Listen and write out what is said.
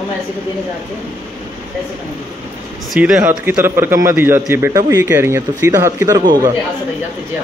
ऐसे तो देने जाते हैं, ऐसे कहाँ? सीधे हाथ की तरफ परिक्रमा दी जाती है बेटा, वो ये कह रही है, तो सीधा हाथ किधर को होगा?